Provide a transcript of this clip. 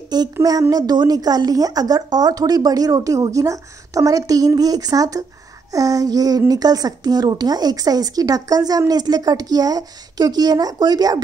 एक में हमने 2 निकाल ली है, अगर और थोड़ी बड़ी रोटी होगी ना तो हमारे 3 भी एक साथ ये निकल सकती हैं रोटियां एक साइज़ की। ढक्कन से हमने इसलिए कट किया है क्योंकि ये ना कोई भी आप।